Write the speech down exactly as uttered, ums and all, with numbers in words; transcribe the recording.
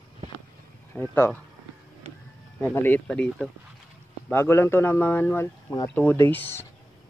Ito. May maliit pa dito. Bago lang to na manual, mga two days.